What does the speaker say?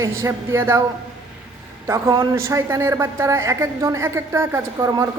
হিসেব দিয়ে দাও। তখন শয়তানের বাচ্চারা এক একজন এক একটা কাজকর্ম।